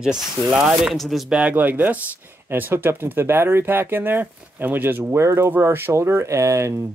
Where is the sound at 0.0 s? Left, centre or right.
Centre.